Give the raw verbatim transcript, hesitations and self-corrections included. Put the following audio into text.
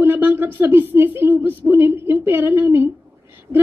Na bankrupt sa business, inubos po nila yung pera namin.